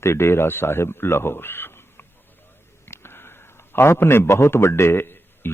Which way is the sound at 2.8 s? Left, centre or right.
Left.